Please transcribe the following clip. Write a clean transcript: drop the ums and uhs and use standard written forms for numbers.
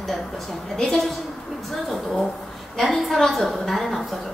것이 아니라 내 자존심이 무너져도, 나는 사라져도, 나는 없어져도.